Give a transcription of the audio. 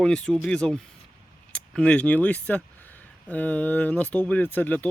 Повністю обрізав нижні листя на стовбурі. Це для того,